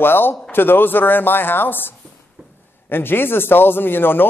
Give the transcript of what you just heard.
Well to those that are in my house? And Jesus tells him, no